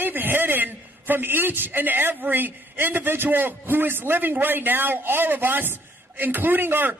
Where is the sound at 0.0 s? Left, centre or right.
Right.